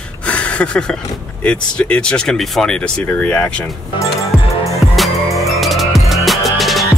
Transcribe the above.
It's just gonna be funny to see the reaction.